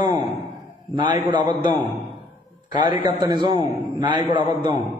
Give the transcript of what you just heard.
నాయకుడు అబద్ధం, కార్యకర్త నిజం, నాయకుడు అబద్ధం.